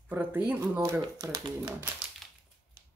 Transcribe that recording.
Протеин, много протеина.